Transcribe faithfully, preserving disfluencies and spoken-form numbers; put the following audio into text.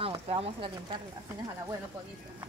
Vamos, vamos a limpiar las uñas al abuelo, poquito.